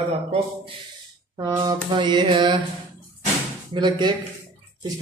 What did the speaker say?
आपको। अपना ये है मिल्क केक।